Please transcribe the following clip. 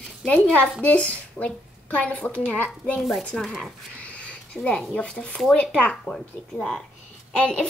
Then you have this like kind of looking hat thing, but it's not hat. So then you have to fold it backwards like that. And if